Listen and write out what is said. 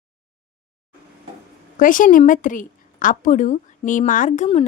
Question number 3. అప్పుడు నీ మార్గమును.